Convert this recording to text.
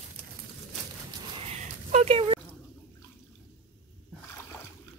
Okay.